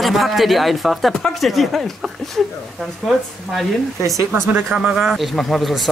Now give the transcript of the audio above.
Da packt er die einfach, da packt er die einfach. Ganz kurz, mal hin. Vielleicht sieht man es mit der Kamera. Ich mach mal ein bisschen